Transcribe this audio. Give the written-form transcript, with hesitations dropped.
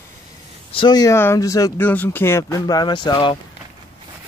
So yeah, I'm just out doing some camping by myself.